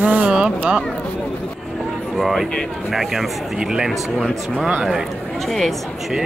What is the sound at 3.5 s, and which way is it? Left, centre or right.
Speech, centre.